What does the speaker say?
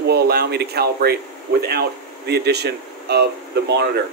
Will allow me to calibrate without the addition of the monitor.